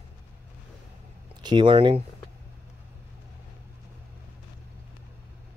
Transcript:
Key learning.